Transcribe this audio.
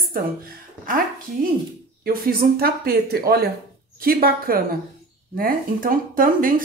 Aqui eu fiz um tapete, olha que bacana, né? Então, também.